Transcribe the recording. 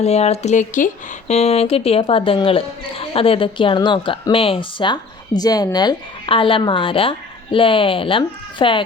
മലയാളത്തിലേക്ക് കിട്ടിയ പദങ്ങൾ അതേതൊക്കെയാണെന്ന് നോക്കാം. മേശ, ജനൽ, അലമാര, ലേലം,